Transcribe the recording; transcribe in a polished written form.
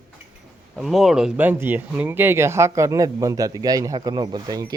મોડો જ બાંધીએ. ને કહે કે હાકર ને જ બંધાતી, ગાયની હાકર ન બંધાય. કે.